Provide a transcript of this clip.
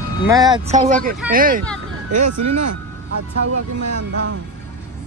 मैं अच्छा हुआ कि ए सुनी ना, अच्छा हुआ कि मैं अंधा हूँ।